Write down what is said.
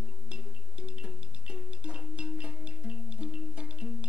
(no speech)